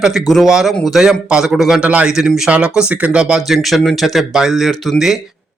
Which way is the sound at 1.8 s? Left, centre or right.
Centre.